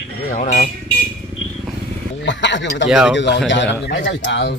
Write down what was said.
Cái nhậu nào? Má, tao chưa rồi chờ 5 giờ mấy 6 giờ.